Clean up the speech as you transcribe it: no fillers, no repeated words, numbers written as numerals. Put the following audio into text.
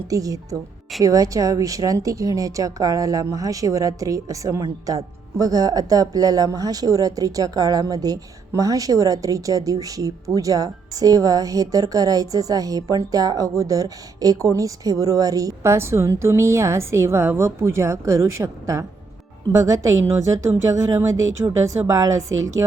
घेतो. शिवाच्या विश्रांती घेण्याच्या काळाला महाशिवरात्री असं म्हणतात. बघा, आता आपल्याला महाशिवरात्रीच्या काळामध्ये महाशिवरात्रीच्या दिवशी पूजा सेवा हे तर करायचंच आहे, पण त्या अगोदर 19 फेब्रुवारी पासून तुम्ही या सेवा व पूजा करू शकता. बघा ताईंनो, जर तुमच्या घरामध्ये छोटंसं बाळ असेल किंवा